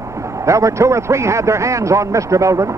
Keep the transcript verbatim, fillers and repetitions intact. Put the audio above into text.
There were two or three had their hands on Mister Mildren.